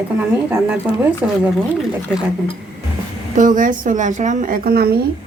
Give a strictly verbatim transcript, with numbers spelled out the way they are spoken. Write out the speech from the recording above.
এখন আমি রান্নার পর্বে চলে যাব, দেখতে থাকুন। তো গ্যাস চলে আসলাম। এখন আমি।